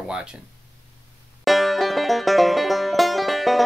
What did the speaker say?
Watching.